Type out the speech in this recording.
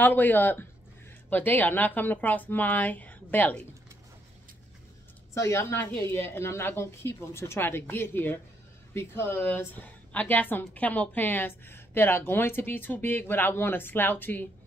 All the way up, but they are not coming across my belly. So yeah, I'm not here yet, and I'm not gonna keep them to try to get here because I got some camo pants that are going to be too big, but I want a slouchy.